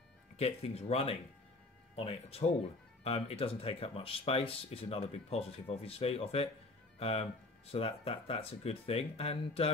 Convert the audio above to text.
Get things running on it at all. It doesn't take up much space, is another big positive, obviously, of it. So that's a good thing. And